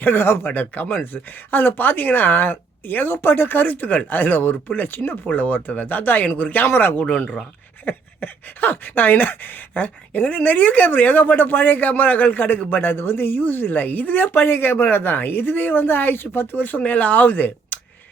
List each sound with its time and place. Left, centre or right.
0.0 s speech: left